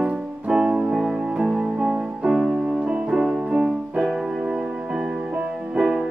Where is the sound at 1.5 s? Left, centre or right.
Right.